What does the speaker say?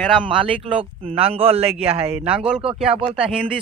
मेरा मालिक लोग नांगल ले गया है। नांगल को क्या बोलता है हिंदी?